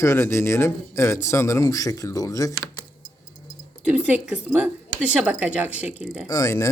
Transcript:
Şöyle deneyelim. Evet, sanırım bu şekilde olacak. Tümsek kısmı dışa bakacak şekilde. Aynen.